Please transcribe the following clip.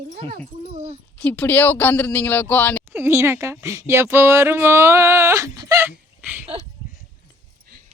இப்படியே உட்காந்துருந்தீங்களோ கோனு மீனாக்கா எப்போ வருமோ?